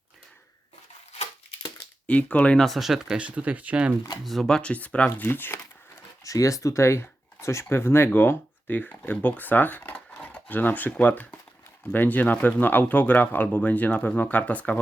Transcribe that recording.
I kolejna saszetka. Jeszcze tutaj chciałem zobaczyć, sprawdzić, czy jest tutaj coś pewnego w tych boksach, że na przykład będzie na pewno autograf albo będzie na pewno karta z.